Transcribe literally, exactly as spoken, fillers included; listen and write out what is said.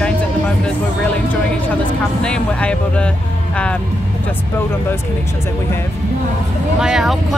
James at the moment is we're really enjoying each other's company and we're able to um, just build on those connections that we have. Maia, help.